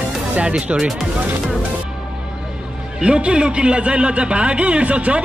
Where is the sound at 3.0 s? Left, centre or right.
Right.